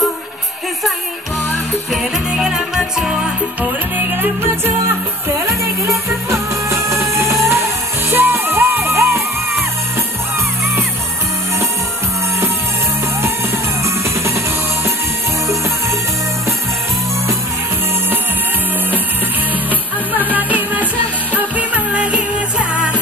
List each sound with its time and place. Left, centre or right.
1.9 s music: centre
4.0 s music: right
5.5 s music: right
20.3 s music: right